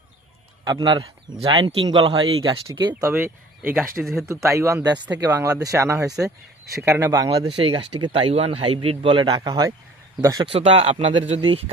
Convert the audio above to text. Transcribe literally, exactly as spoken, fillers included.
আপনার giant king বলা হয় এই গাছটিকে। তবে এই গাছটি যেহেতু তাইওয়ান দেশ থেকে বাংলাদেশে আনা হয়েছে, সে কারণে বাংলাদেশে এই গাছটিকে তাইওয়ান হাইব্রিড বলে ডাকা হয়। দর্শক শ্রোতা, আপনাদের যদি